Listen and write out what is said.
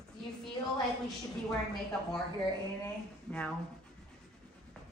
Do you feel like we should be wearing makeup more here at ANA? No.